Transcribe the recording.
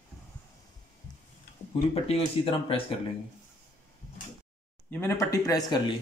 पूरी पट्टी को इसी तरह हम प्रेस कर लेंगे। ये मैंने पट्टी प्रेस कर ली।